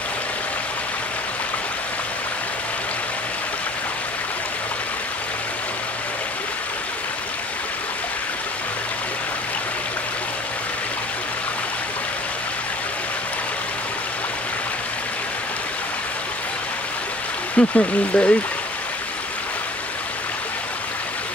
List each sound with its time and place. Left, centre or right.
17.6 s speech: left